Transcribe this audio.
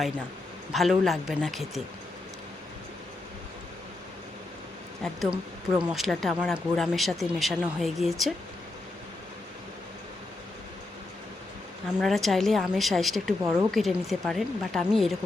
না, ভালোও লাগবে না খেতে। একদম পুরো মশলাটা আমার গুড় আমের সাথে মেশানো হয়ে গিয়েছে। আপনারা চাইলে আমের সাইজটা একটু বড়ও কেটে নিতে পারেন, বাট আমি এরকম।